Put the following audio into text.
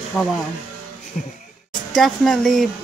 Oh wow. Definitely.